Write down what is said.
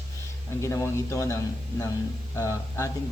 Ang ginawang ito ng ating